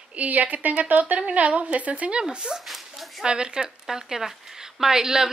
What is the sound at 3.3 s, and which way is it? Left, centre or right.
Speech, right.